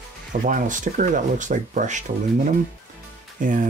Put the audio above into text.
A vinyl sticker that looks like brushed aluminum, and